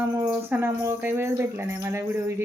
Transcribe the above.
सणामुळं काही वेळच भेटला नाही मला व्हिडिओ.